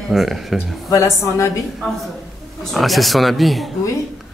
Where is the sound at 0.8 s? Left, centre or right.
Left.